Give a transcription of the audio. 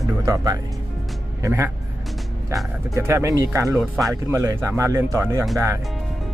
ดูต่อไป เห็นไหมฮะ จะแทบไม่มีการโหลดไฟล์ขึ้นมาเลย สามารถเล่นต่อเนื่องได้